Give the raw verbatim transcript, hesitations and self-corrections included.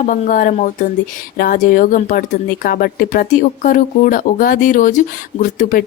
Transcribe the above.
బంగారం అవుతుంది, రాజయోగం పడుతుంది. కాబట్టి ప్రతి ఒక్కరూ కూడా ఉగాది రోజు గుర్తుపెట్టు.